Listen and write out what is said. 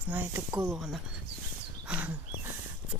Знаєте, колона. Це